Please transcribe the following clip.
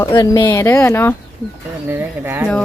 เอิ้นแม่เด้อเนาะ เอิ้นได้ก็ได้ โด